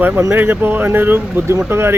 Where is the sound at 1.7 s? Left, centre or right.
Right.